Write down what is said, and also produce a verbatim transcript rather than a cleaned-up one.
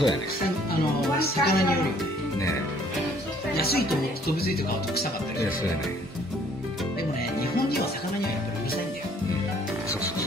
そうやね。あの魚によるよね。ね。安いと思って飛びついて買うと臭かったり。え、そうやね。でもね、日本人は魚にはやっぱりうるさいんだよ。うん、そうそう。